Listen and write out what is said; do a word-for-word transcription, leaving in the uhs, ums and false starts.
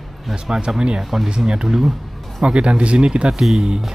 Nah, semacam ini ya kondisinya dulu. Oke, dan di sini kita di